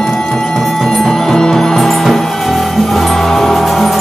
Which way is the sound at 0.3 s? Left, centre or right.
Centre.